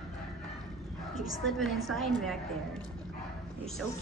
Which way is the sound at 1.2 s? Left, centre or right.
Centre.